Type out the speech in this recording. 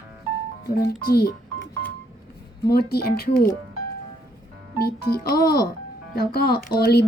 โดรันจิ โมจิอันทู บีทีโอแล้วก็โอลิม